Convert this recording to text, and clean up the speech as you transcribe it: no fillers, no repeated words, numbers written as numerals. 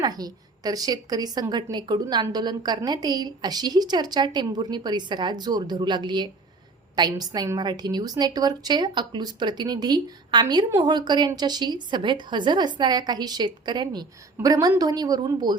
नाही तर शेतकरी संघटनेकडून आंदोलन करण्यात येईल, अशीही चर्चा टेंभुर्णी परिसरात जोर धरू लागली आहे. टाइम्स 9 मराठी न्यूज नेटवर्कचे अकलूज प्रतिनिधी आमिर मोहोळकर यांच्याशी सभेत हजर असणाऱ्या काही शेतकऱ्यांनी भ्रमणध्वनीवरून बोल.